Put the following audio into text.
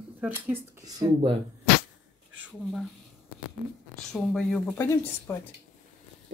Артистки все. Шуба. Шуба. Шуба, юба. Пойдемте спать.